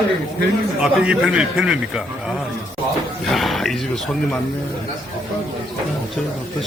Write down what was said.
아, 이게 별미입니까? 아, 야, 이 집에 손님 많네. 저기.